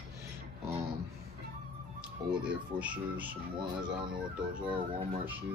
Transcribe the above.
Old Air Force shoes, some ones, I don't know what those are, Walmart shoes.